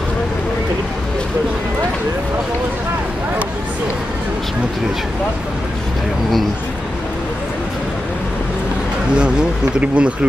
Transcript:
Посмотреть трибуны. Да, ну вот на трибунах люди.